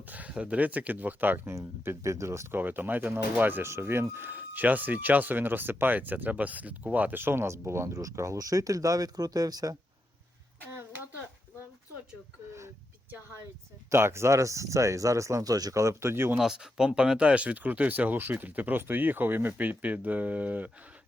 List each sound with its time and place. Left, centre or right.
0.0 s speech: right
1.5 s speech: right
2.6 s speech: right
13.9 s speech: right
16.4 s speech: centre